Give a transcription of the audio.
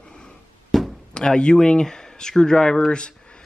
Ewing screwdrivers.